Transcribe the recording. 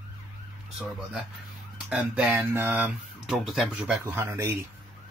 Sorry about that. And then drop the temperature back to 180.